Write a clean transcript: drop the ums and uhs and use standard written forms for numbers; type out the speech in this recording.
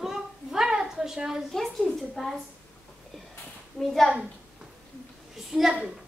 Bon, voilà autre chose. Qu'est-ce qu'il se passe? Mesdames, je suis navrée.